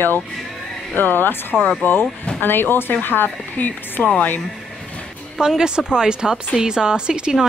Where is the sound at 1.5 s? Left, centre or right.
Centre.